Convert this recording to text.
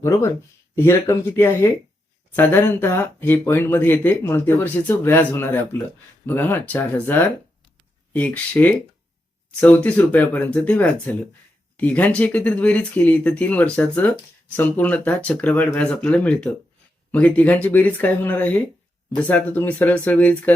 बरोबर? ही रक्कम किती आहे साधारणतः? हे पॉईंटमध्ये येते म्हणून ते वर्षाचं व्याज होणार आहे आपलं. बघा हा, 4134 रुपयापर्यंत ते व्याज झालं. तिघांची एकत्रित बेरीज केली तर 3 वर्षाचं संपूर्णतः चक्रवाढ व्याज आपल्याला मिळतं. मग हे तिघांची बेरीज काय होणार आहे? जसं आता तुम्ही सरळ सरळ बेरीज.